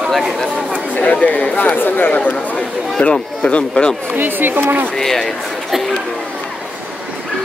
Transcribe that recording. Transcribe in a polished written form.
Perdón, perdón, perdón. Sí, sí, cómo no. Sí, ahí están los chicos.